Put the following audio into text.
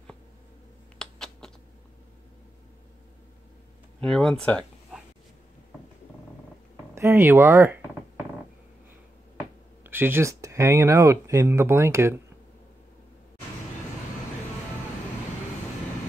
Here, one sec. There you are. She's just hanging out in the blanket.